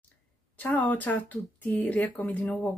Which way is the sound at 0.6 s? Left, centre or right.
Left.